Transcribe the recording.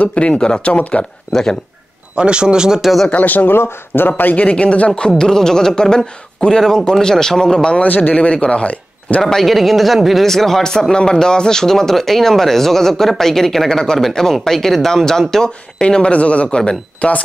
Print করা, চমৎকার। দেখেন অনেক সুন্দর সুন্দর ট্রাউজার কালেকশনগুলো। যারা পাইকারি কিনতে চান খুব দ্রুত যোগাযোগ করবেন। কুরিয়ার এবং কন্ডিশনে সমগ্র বাংলাদেশে ডেলিভারি করা হয়। যারা পাইকারি কিনতে চান ভিডিও স্ক্রিনে হোয়াটসঅ্যাপ নাম্বার দেওয়া আছে, শুধুমাত্র এই নাম্বারে যোগাযোগ করে পাইকারি কেনাকাটা করবেন এবং পাইকারি দাম জানতেও এই নাম্বারে যোগাযোগ করবেন। তো।